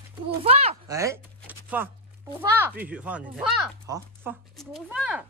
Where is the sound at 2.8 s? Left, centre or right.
Centre.